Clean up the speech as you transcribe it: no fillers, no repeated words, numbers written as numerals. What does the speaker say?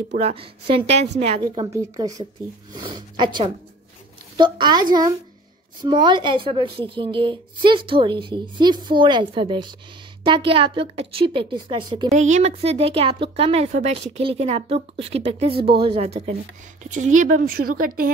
पूरा सेंटेंस में आगे कंप्लीट कर सकती। अच्छा, तो आज हम स्मॉल अल्फ़ाबेट सीखेंगे, सिर्फ थोड़ी सी, सिर्फ 4 अल्फ़ाबेट्स, ताकि आप लोग अच्छी प्रैक्टिस कर सकें। मेरा ये मकसद है कि आप लोग कम अल्फ़ाबेट सीखें, लेकिन आप लोग उसकी प्रैक्टिस बहुत ज़्यादा करें। तो चलिए अब हम शुरू करते हैं।